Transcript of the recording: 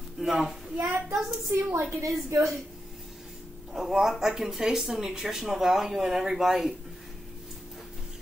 No. Yeah, it doesn't seem like it is good. A lot. I can taste the nutritional value in every bite.